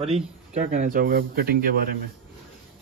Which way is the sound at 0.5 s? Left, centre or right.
Right.